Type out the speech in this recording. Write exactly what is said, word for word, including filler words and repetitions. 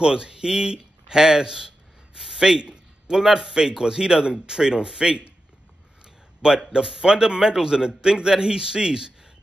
Because he has faith. Well, not faith, because he doesn't trade on faith. But the fundamentals and the things that he sees.